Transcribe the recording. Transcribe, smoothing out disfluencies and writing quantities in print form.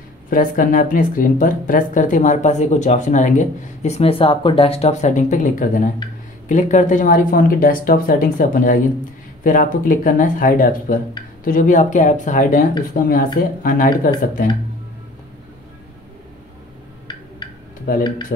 Press करना है अपनी स्क्रीन पर। प्रेस करते ही हमारे पास ये कुछ ऑप्शन आएंगे, इसमें से आपको डेस्कटॉप सेटिंग पे क्लिक कर देना है। क्लिक करते ही हमारी फ़ोन की डेस्कटॉप सेटिंग से ओपन जाएगी। फिर आपको क्लिक करना है हाइड ऐप्स पर। तो जो भी आपके ऐप्स हाइड हैं उसको हम यहाँ से अनहाइड कर सकते हैं। तो पहले।